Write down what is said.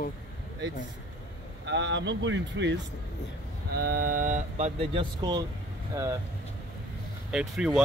It's I'm not good in trees, but they just call a tree.